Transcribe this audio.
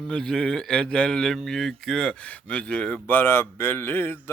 Edelim yükümüzü bara belli.